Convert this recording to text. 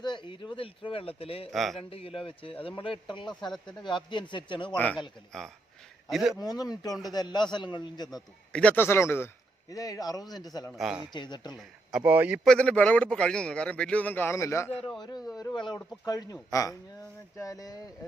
20 litre വെള്ളത്തില് 2 kilo വെച്ച് അത് നമ്മൾ ഇട്ടുള്ള സ്ഥലത്തിന്റെ വ്യാപ്തി അനുസരിച്ചാണ് വളം കലക്കല്. ഇത് 3 മിനിറ്റ് കൊണ്ട് ഇത് എല്ലാ സ്ഥലങ്ങളിലും ചെന്നെത്തും. ഇത് എത്ര സ്ഥലമുണ്ട് ഇത്? ഇത് 60 സെന്റ് സ്ഥലമാണ് ഈ ചെയ്തിട്ടുള്ളത്. അപ്പോൾ ഇപ്പൊ ഇതിന്റെ വിളവെടുപ്പ് കഴിഞ്ഞു തോന്നുന്നു. കാരണം വലിയതൊന്നും കാണുന്നില്ല. ഇത് ഒരു വിളവെടുപ്പ് കഴിഞ്ഞു. കഴിഞ്ഞെന്ന് വെച്ചാല്.